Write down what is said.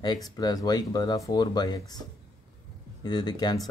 X plus ஒய்க்கு பதிலாக 4 by X. இது கேன்சல்.